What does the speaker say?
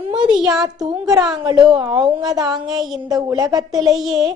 நிம்மதியா தூங்குறாங்களோ அவங்க தாங்க இந்த உலகத்திலேயே.